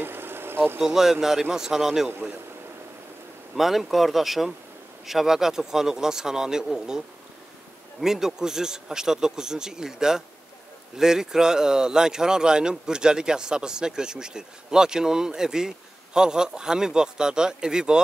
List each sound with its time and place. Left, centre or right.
0.0 s a sound: right
0.7 s speech: centre
3.5 s speech: centre
8.0 s speech: centre